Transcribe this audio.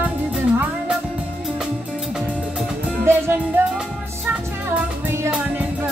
To the heart of me. There's a no such a hungry yearning.